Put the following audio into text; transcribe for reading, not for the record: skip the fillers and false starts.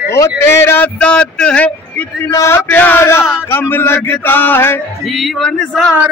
ओ तेरा साथ है कितना प्यारा, कम लगता है जीवन सारा।